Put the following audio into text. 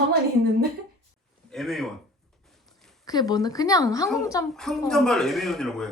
가만히 있는데? MA1. 그게 뭐는 그냥 항공잠. 항공 잠바를 MA1이라고 해.